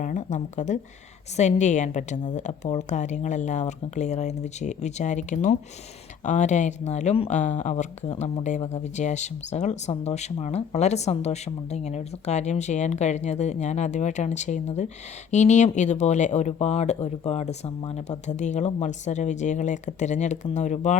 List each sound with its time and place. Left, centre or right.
0.0 s speech: left